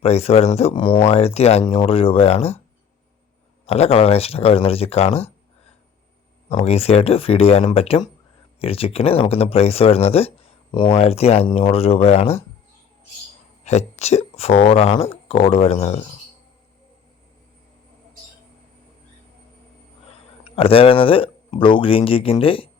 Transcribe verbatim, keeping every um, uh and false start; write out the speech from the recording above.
Price വരുന്നത് മൂവായിരത്തി അഞ്ഞൂറ് രൂപയാണ്. നല്ല കളറേഷനൊക്കെ വരുന്നൊരു ചിക്കാണ്. നമുക്ക് ഈസിയായിട്ട് ഫീഡ് ചെയ്യാനും പറ്റും. ഈ ഒരു ചിക്കിന് നമുക്കിന്ന് പ്രൈസ് വരുന്നത് മൂവായിരത്തി അഞ്ഞൂറ് രൂപയാണ്. എച്ച് ഫോർ ആണ് കോഡ് വരുന്നത്. അടുത്ത വരുന്നത് ബ്ലൂ ഗ്രീൻ ചീക്കിന്റെ.